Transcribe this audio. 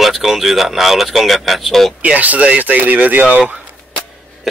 Let's go and do that now. Let's go and get petrol. Yesterday's daily video.